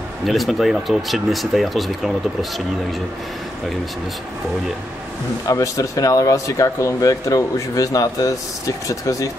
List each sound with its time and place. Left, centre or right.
0.2 s speech: centre
5.5 s speech: left